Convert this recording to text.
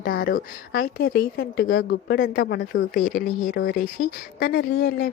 ఉంటారు. అయితే రీసెంట్గా గుప్పెడంత మనసు సీరియల్ హీరో రిషి తన రియల్ లైఫ్.